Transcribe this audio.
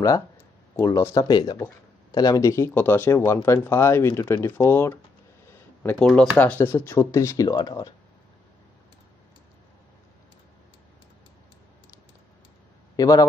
আমরা কোর লসটা পেয়ে যাব। তাহলে আমি দেখি কত আসে, 1.5 ইন্টু 24, মানে কোর লসটা আসতেছে 36 কিলোওয়াট আওয়ার। এবার।